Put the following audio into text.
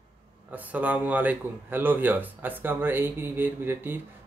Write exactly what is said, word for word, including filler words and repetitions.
আসসালামু আলাইকুম, hello viewers, আজকে আমরা এই প্রিপেইড মিটারটির